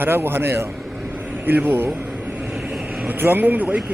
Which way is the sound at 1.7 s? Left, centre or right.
Right.